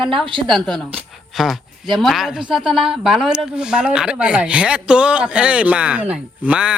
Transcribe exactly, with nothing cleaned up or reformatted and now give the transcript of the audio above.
নাও, সিদ্ধান্ত নাও। হ্যাঁ। যে মরলে তো সাথে না, ভালো হইলে তো ভালো হইলে তো ভালো। হ্যাঁ তো এই মা নাই। মা।